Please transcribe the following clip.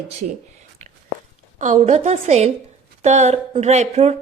आवडत असेल तर ड्रायफ्रूट.